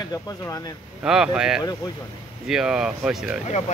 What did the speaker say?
گپاں سنانے۔ ہاں، ہاں۔ بڑے خوش ہونے۔ جی ہاں، خوش رہو جی۔